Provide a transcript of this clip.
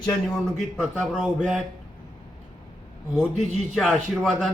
च्या निवडणुकीत प्रतापराव उभे आहेत. मोदीजीच्या आशीर्वादाने.